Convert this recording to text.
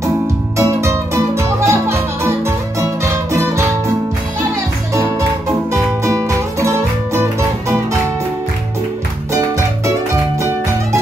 Vamos con las palmas, a ver. Alabe al Señor.